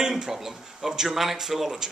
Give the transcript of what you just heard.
Main problem of Germanic philology.